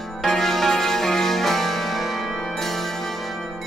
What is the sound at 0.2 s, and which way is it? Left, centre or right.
Music, centre.